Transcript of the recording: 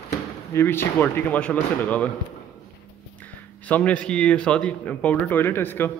ये भी अच्छी क्वालिटी का माशाल्लाह से लगा हुआ है। सामने इसकी ये साथ ही पाउडर टॉयलेट है इसका।